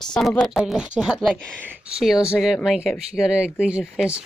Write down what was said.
Some of it I left out, like she also got makeup. She got a Glitterfest